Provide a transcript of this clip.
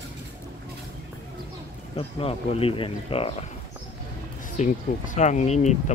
รอบๆบริเวณก็ สิ่งปลูกสร้างนี้มีแต่